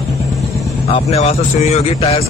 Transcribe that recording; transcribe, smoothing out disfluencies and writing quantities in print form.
आपने आवाज़ तो सुनी होगी टायर्स।